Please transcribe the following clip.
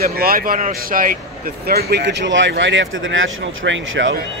Them live on our site the third week of July, right after the National Train Show.